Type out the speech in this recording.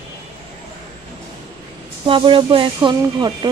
বাবুর আব্বু এখন ঘর।